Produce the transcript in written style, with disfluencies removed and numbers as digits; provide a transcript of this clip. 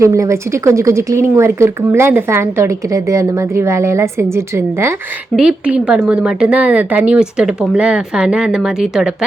வச்சுட்டு கொஞ்சம் கொஞ்சம் க்ளீனிங் ஒர்க் இருக்கும்ல, அந்த ஃபேன் துடைக்கிறது அந்த மாதிரி வேலையெல்லாம் செஞ்சிட்ருந்தேன். டீப் க்ளீன் பண்ணும்போது மட்டும்தான் அந்த தண்ணி வச்சு துடைப்போம்ல ஃபேனை, அந்த மாதிரி துடைப்பேன்.